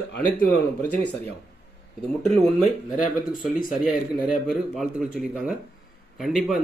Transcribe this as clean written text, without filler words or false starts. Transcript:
அனைத்து விதமான பிரச்சனையும் சரியாகும். இது முற்றிலும் உண்மை. நிறையா பேர்த்துக்கு சொல்லி சரியாக இருக்குது. நிறையா பேர் வாழ்த்துக்கள் சொல்லியிருக்காங்க. கண்டிப்பாக.